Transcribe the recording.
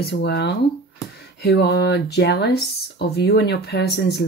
As well, who are jealous of you and your person's